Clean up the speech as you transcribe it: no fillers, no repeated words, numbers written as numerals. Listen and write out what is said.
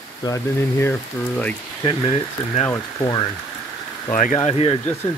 So I've been in here for like 10 minutes and now it's pouring. So I got here just in